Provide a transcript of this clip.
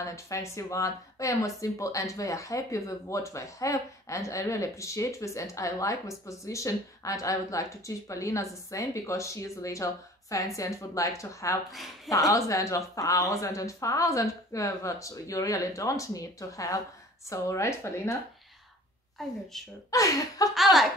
And fancy one. We are more simple and we are happy with what we have, and I really appreciate this and I like this position, and I would like to teach Polina the same because she is a little fancy and would like to have thousand or thousand and thousand, but you really don't need to have. So, right, Polina? I'm not sure. I like